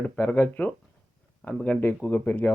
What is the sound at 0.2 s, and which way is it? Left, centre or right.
Speech, left.